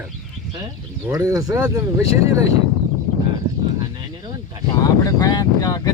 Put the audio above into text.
હે? ઘોડી તો સહજ તમે વસેરી રાખી. હા, તો આને એને રહો ને. આપણે ભાઈ.